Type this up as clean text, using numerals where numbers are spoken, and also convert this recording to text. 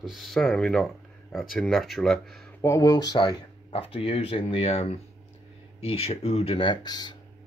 It's certainly not acting naturally. What I will say, after using the Isha Oudinx,